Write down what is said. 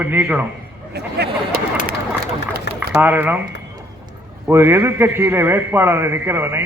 நீக்கணும். காரணம், ஒரு எதிர்கட்சியில வேட்பாளரை நிற்கிறவனை.